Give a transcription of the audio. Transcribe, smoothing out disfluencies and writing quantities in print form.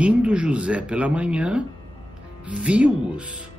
Indo José pela manhã, viu-os.